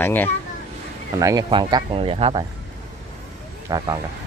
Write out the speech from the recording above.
Nãy nghe khoan cắt giờ hết rồi. Rồi còn.